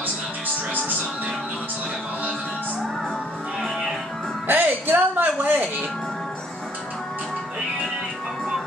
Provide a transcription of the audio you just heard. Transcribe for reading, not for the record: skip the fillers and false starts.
Causing undue stress or something. They don't know until I have all evidence. Yeah. Hey, get out of my way! Are you